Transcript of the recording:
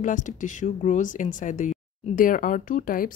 Blastic tissue grows inside the uterus. There are two types.